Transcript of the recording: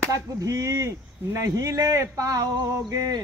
तक भी नहीं ले पाओगे।